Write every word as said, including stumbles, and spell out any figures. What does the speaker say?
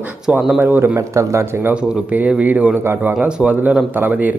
So அந்த மாதிரி ஒரு மெத்தட் தான் சரிங்களா. ஸோ ஒரு பெரிய வீடு ஒன்று காட்டுவாங்க. ஸோ அதில் நம்ம தளபதி.